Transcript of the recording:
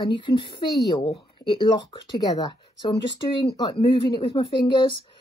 And you can feel it lock together. So I'm just doing like moving it with my fingers.